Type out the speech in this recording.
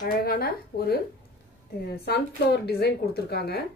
அழகான ஒரு sunflower design கொடுத்துருக்காங்க.